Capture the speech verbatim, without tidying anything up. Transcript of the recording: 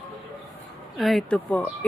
Ay, ito po.